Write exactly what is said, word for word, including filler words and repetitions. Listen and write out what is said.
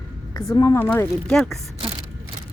Kızıma mama vereyim. Gel kızım.